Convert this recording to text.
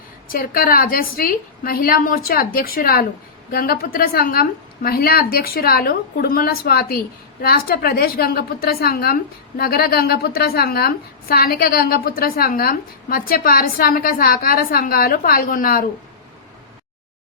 చెర్క రాజశ్రీ, మహిళా మోర్చా అధ్యక్షురాలు, గంగపుత్ర సంఘం మహిళా అధ్యక్షురాలు కుడుముల స్వాతి, రాష్ట్ర ప్రదేశ్ గంగపుత్ర సంఘం, నగర గంగపుత్ర సంఘం, స్థానిక గంగపుత్ర సంఘం, మత్స్య పారిశ్రామిక సహకార సంఘాలు పాల్గొన్నారు.